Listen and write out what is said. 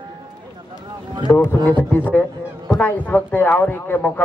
2-0 से पुनः इस वक्त और एक मौका।